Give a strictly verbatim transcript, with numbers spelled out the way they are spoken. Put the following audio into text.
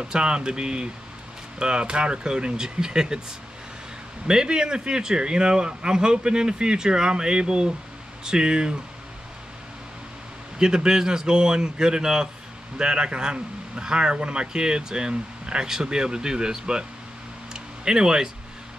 Time to be uh, powder coating jigheads. Maybe in the future, you know, I'm hoping in the future I'm able to get the business going good enough that I can hire one of my kids and actually be able to do this. But anyways,